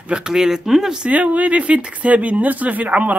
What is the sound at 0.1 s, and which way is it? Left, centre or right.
Speech, centre.